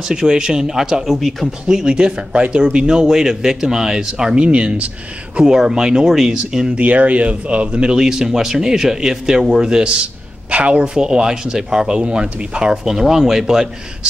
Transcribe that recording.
Situation, Artsakh, it would be completely different, right? There would be no way to victimize Armenians who are minorities in the area of the Middle East and Western Asia if there were this powerful, oh, I shouldn't say powerful, I wouldn't want it to be powerful in the wrong way, but